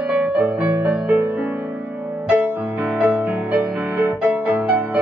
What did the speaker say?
(no speech)